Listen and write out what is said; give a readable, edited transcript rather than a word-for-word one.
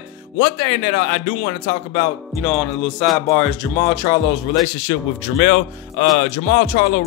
One thing that I do want to talk about, you know, on a little sidebar is Jermall Charlo's relationship with Jermell. Jermall Charlo